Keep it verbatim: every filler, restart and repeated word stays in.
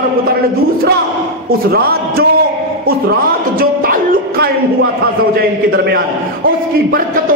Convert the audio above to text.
तआला ने दूसरा उस रात जो उस रात जो ताल्लुक कायम हुआ था ज़ौजैन के दरमियान, उसकी बरकतों।